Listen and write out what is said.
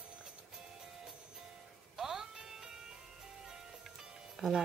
Voilà.